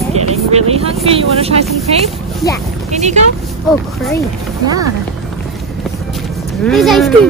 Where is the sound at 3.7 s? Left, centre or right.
Centre.